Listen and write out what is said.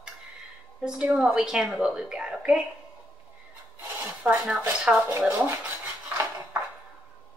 Just doing what we can with what we've got, okay? And flatten out the top a little.